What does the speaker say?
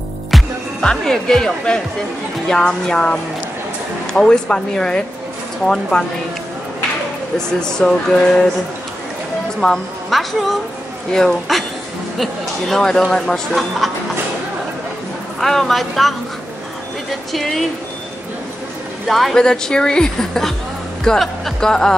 Banh mi again, your friend say. Yum yum. Always banh mi, right? Torn banh mi. This is so good. Mom. Mushroom. Ew. You know I don't like mushroom. I on my tongue with the chili. Die. With a cherry. Got.